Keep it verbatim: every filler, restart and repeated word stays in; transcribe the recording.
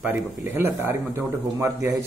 ପାରିବ ପିଲେ, ହେଲା। ତାରି ମଧ୍ୟ ଗୋଟେ ହୋମୱାର୍କ ଦିଆହେଇଛି।